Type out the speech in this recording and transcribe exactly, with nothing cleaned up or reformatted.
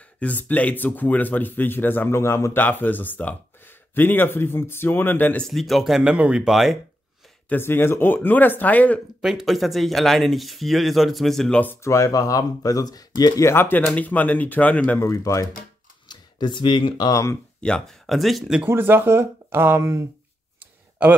Dieses Blade so cool, das wollte ich, will ich für der Sammlung haben und dafür ist es da. Weniger für die Funktionen, denn es liegt auch kein Memory bei. Deswegen, also, oh, nur das Teil bringt euch tatsächlich alleine nicht viel. Ihr solltet zumindest den Lost Driver haben, weil sonst, ihr, ihr habt ja dann nicht mal einen Eternal Memory bei. Deswegen, ähm, ja, an sich eine coole Sache. Ähm, aber